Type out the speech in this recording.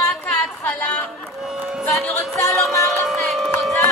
רק ההתחלה, ואני רוצה לומר לכם תודה.